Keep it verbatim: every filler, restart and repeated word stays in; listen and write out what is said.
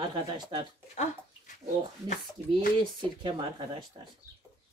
Arkadaşlar. Ah. Oh mis gibi sirkem arkadaşlar.